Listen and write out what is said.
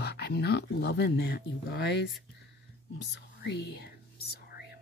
I'm not loving that, you guys. I'm sorry. I'm sorry.